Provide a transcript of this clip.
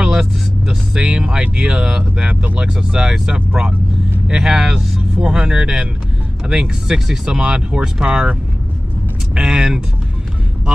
Or less the same idea that the Lexus ISF brought. It has 400 and I think 60 some odd horsepower, and